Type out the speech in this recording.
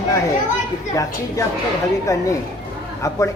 आहे की जास्तीत जास्त भाविकांनी आपण.